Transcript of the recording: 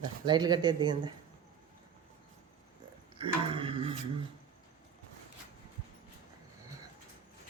లైట్లు కట్టేది దిగిందా.